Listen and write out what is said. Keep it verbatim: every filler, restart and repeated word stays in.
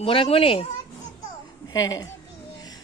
বোরাকমণি, হ্যাঁ হ্যাঁ।